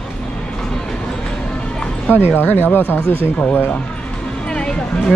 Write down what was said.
看你啦，看你要不要尝试新口味啦。再来一个。